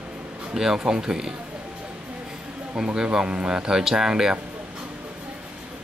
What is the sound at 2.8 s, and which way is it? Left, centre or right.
Speech, centre.